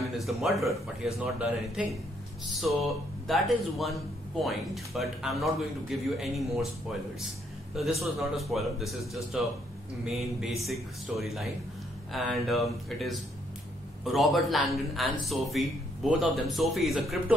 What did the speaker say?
Is the murderer, but he has not done anything. So that is one point, but I'm not going to give you any more spoilers. So this was not a spoiler, this is just a main basic storyline, and it is Robert Langdon and Sophie, both of them. Sophie is a crypto.